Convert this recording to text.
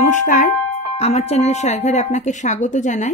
নমস্কার, আমার চ্যানেল সারঘরে আপনাকে স্বাগত জানাই।